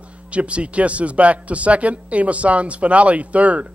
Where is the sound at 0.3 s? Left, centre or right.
Right.